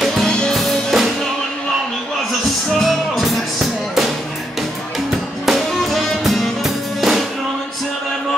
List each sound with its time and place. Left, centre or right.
0.2 s music: centre
0.6 s music: centre
2.7 s music: centre
5.1 s music: centre